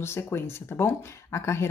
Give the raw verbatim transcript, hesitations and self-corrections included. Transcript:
Sequência, tá bom? A carreira.